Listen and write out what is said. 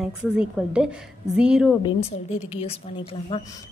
X is equal to 0 அப்படின்னு சொல்லிட்டு இதுக்கு யூஸ் பண்ணிக்கலாமா?